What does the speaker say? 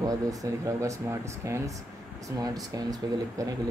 बाद दोस्तों दिख रहा होगा smart scans, smart scans पे क्लिक करें।